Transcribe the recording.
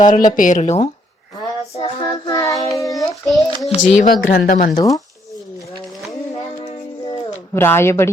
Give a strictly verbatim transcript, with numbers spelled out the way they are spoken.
పేరులు సహకారుల పేరు జీవ గ్రంథమందు జీవగ్రంథమందు వ్రాయబడి.